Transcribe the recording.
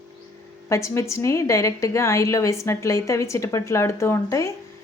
పచ్చిమిర్చిని డైరెక్ట్గా ఆయిల్లో వేసినట్లయితే అవి చిటపట్లాడుతూ ఉంటాయి.